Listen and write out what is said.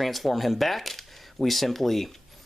Transform him back, we simply